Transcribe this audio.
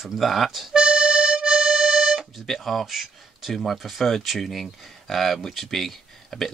From that, which is a bit harsh, to my preferred tuning, which would be a bit